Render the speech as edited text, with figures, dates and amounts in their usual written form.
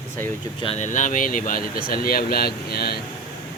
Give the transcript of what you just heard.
Sa YouTube channel namin, Libati Dasalya Vlog. Yan.